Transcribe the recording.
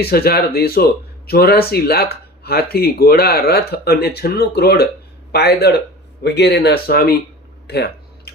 હજાર દેશો, 84 લાખ હાથી, ઘોડા, રથ અને 96 કરોડ પાયદળ વગેરેના સ્વામી થયા.